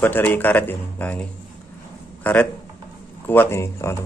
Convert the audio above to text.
Dari karet ini. Nah, ini karet kuat ini teman-teman.